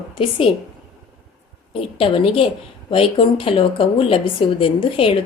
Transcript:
ಹೊತ್ತಿಸಿ ಇಟ್ಟವನಿಗೆ ವೈಕುಂಠ ಲೋಕವೂ ಲಭಿಸುವುದೆಂದು ಹೇಳುತ್ತಾರೆ.